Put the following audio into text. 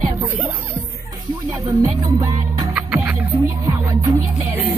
You never met nobody that'll do you how I do you. That'll.